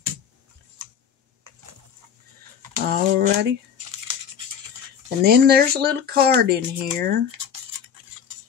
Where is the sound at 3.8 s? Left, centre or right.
Right.